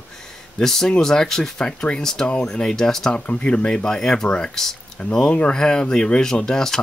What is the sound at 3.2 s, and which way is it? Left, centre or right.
Speech, left.